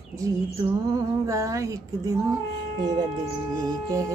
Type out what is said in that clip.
जीतूंगा एक दिन, मेरा दिल ये कह।